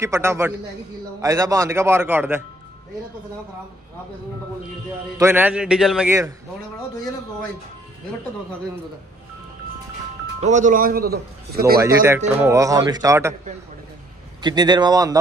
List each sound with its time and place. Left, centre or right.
0.0 s speech: centre
5.1 s speech: centre
10.4 s a man's voice: right
11.8 s speech: centre
14.4 s speech: centre